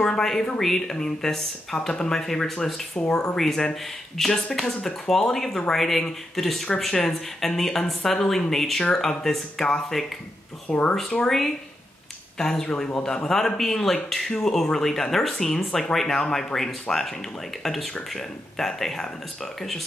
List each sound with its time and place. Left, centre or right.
0.0 s speech: centre
2.9 s speech: left
3.3 s speech: centre
10.7 s speech: left
11.2 s speech: centre
17.6 s speech: centre